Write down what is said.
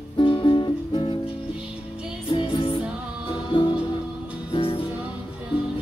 This is a song.